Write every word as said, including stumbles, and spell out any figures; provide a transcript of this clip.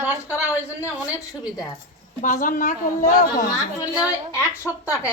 বাস করা ওই জন্য অনেক সুবিধা। বাজার না করলেও না করলে এক সপ্তাহ।